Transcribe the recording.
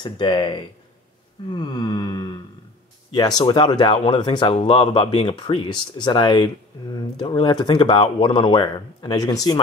Today. Yeah, so without a doubt, one of the things I love about being a priest is that I don't really have to think about what I'm going to wear. And as you can see in my